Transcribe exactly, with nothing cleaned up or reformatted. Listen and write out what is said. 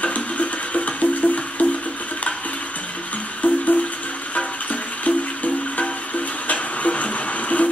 (no speech)